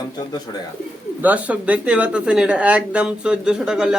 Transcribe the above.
1400 টাকা। দর্শক দেখতেই পাচ্ছেন, এটা একদম 1400 টাকা হলে।